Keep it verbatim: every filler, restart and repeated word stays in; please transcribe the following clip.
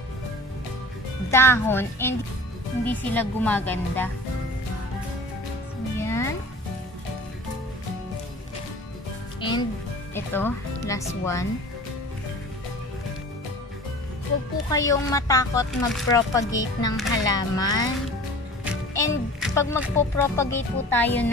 dahon and hindi sila gumaganda. So, yan. And ito, last one. Huwag po kayong matakot mag-propagate ng halaman. And pag magpo-propagate po tayo.